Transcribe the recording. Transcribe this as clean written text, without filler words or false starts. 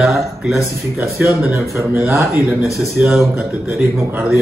La clasificación de la enfermedad y la necesidad de un cateterismo cardíaco.